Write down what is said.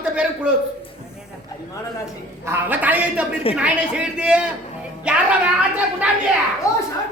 பேரும் குளோஸ். அவன் தலையெழுத்து அப்படி இருக்கு, நான் என்ன செய்யறது? யாரா ஆட்டா குண்டாண்டியா?